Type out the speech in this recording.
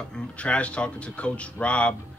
Trash talking to Coach Rob.